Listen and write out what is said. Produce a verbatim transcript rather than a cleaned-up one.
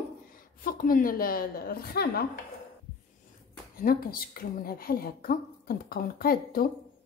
فوق من الرخامه. هنا كنشكلوا منها بحال هكا، كنبقاو نقادو.